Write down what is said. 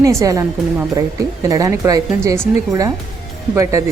తినేసేయాలనుకుంది మా బ్రైటీ. తినడానికి ప్రయత్నం చేసింది కూడా, బట్ అది.